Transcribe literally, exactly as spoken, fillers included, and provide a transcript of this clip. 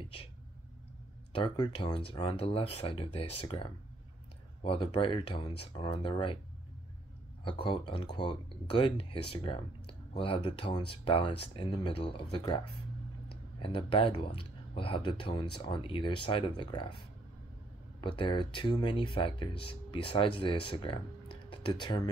Darker tones are on the left side of the histogram, while the brighter tones are on the right. A quote-unquote good histogram will have the tones balanced in the middle of the graph, and a bad one will have the tones on either side of the graph. But there are too many factors besides the histogram that determine